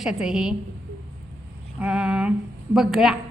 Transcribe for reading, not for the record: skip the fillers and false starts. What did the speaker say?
कशाचं आहे हे? बगळा.